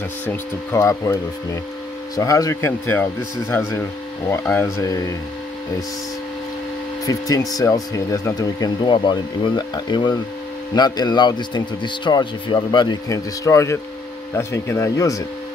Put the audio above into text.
Seems to cooperate with me. So as you can tell, this is has a 15 cells here. There's nothing we can do about it. It will not allow this thing to discharge. If you have a battery, you can't discharge it. That's when you cannot use it.